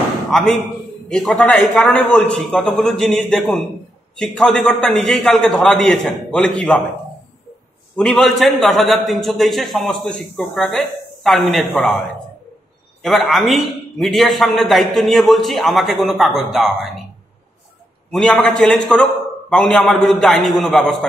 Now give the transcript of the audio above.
আমি এই কথাটা এই কারণে বলছি, কতগুলো জিনিস দেখুন, শিক্ষা অধিকর্তা নিজেই কালকে ধরা দিয়েছেন, বলে কিভাবে উনি বলছেন 10,323-এর সমস্ত শিক্ষকরাকে টার্মিনেট করা হয়েছে। এবার আমি মিডিয়ার সামনে দায়িত্ব নিয়ে বলছি, আমাকে কোনো কাগজ দেওয়া হয়নি। উনি আমাকে চ্যালেঞ্জ করুক বা উনি আমার বিরুদ্ধে আইনি কোনো ব্যবস্থা।